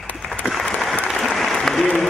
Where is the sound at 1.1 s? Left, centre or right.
Centre.